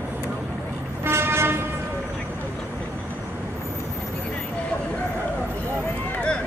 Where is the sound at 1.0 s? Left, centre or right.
Right.